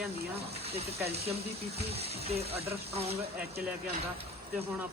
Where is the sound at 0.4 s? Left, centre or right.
Centre.